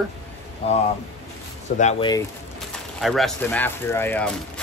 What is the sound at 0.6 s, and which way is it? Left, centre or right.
Speech, left.